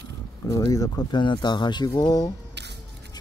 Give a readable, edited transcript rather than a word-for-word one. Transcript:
그리고 여기서 커피 한잔 딱 하시고.